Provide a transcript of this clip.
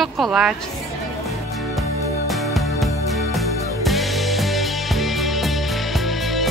Chocolates.